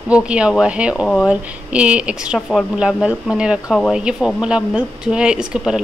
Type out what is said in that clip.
वो किया हुआ है। और ये extra formula milk मैंने रखा हुआ है। ये फार्मूला मिल्क जो है इसके ऊपर।